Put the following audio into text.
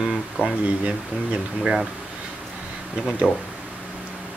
Con gì em cũng nhìn không ra, giống con chuột.